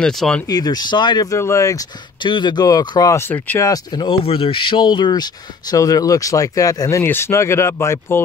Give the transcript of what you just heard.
That's on either side of their legs, two that go across their chest and over their shoulders so that it looks like that. And then you snug it up by pulling.